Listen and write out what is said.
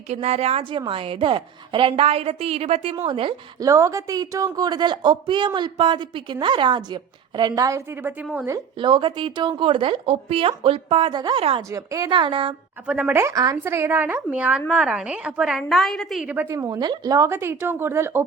രാജ്യമായത്? 2023-ൽ ലോകത്ത് ഏറ്റവും കൂടുതൽ ഒപ്പിയം ഉൽപ്പാദിപ്പിക്കുന്ന രാജ്യം. 2023-ൽ ലോകത്ത് ഏറ്റവും കൂടുതൽ ഒപ്പിയം ഉൽപാദക രാജ്യം ഏതാണ്? അപ്പൊ നമ്മുടെ ആൻസർ ഏതാണ്? മ്യാൻമാർ ആണ്. അപ്പോൾ 2023-ൽ ലോകത്ത് ഏറ്റവും കൂടുതൽ